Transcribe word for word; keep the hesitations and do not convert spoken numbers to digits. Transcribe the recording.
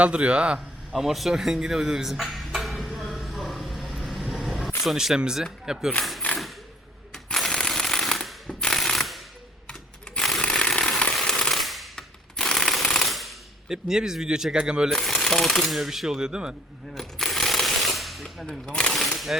Duruyor ha. Amortisör rengine uydu bizim. Son işlemimizi yapıyoruz. Hep niye biz video çekerken böyle tam oturmuyor bir şey oluyor değil mi? Evet. Çekmediğim zaman.